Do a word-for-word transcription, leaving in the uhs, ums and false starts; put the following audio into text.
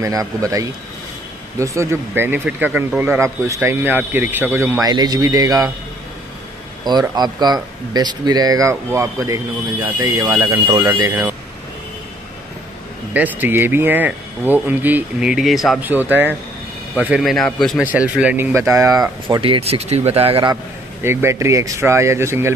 मैंने आपको बताई। दोस्तों जो बेनिफिट का कंट्रोलर आपको इस टाइम में आपकी रिक्शा को जो माइलेज भी देगा और आपका बेस्ट भी रहेगा, वो आपको देखने को मिल जाता है। ये वाला कंट्रोलर देखने को बेस्ट ये भी हैं, वो उनकी नीड के हिसाब से होता है। पर फिर मैंने आपको इसमें सेल्फ लर्निंग बताया, forty eight sixty बताया। अगर आप एक बैटरी एक्स्ट्रा या जो सिंगल।